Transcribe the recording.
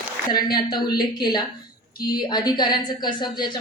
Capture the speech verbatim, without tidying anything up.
सरांनी आता उल्लेख केला की अधिकाऱ्यांचं कसब ज्याच्या.